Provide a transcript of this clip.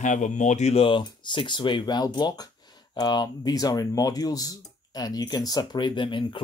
Have a modular 6-way valve block. These are in modules and you can separate them in.